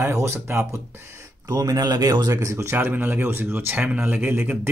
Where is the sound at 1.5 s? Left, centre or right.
Right.